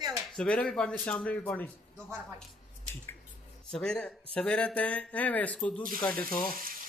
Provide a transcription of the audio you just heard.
सवेरे भी पानी, शाम में भी पानी। दोपहर पानी। ठीक। सवेरे सवेरे ते ऐ इसको दूध काटे तो।